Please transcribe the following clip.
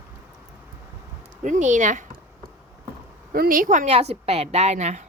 รุ่นนี้นะ รุ่นนี้ความยาว 18 ได้นะ